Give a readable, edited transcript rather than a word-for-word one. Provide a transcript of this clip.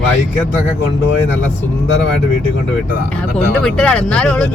വൈക്കത്തൊക്കെ കൊണ്ടുപോയി നല്ല സുന്ദരമായിട്ട് വീട്ടിൽ കൊണ്ട് വിട്ടതാ. കൊണ്ട് വിട്ടതാണ്. എന്നാലും അവള്.